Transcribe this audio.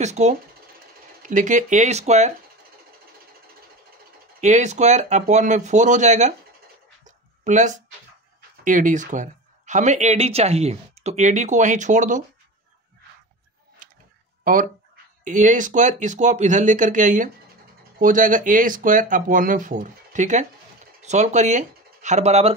इसको लिखे ए square upon में 4 हो जाएगा plus AD square. हमें AD चाहिए तो AD को वहीं छोड़ दो और ए स्क्वायर इसको आप इधर लेकर के आइए, हो जाएगा ए स्क्वायर अपॉन में 4। ठीक है, सॉल्व करिए, हर बराबर।